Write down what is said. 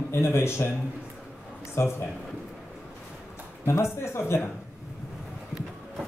Innovation, Sofiane. Namaste, Sofiane.